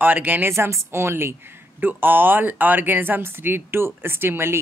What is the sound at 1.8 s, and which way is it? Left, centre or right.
Speech, right.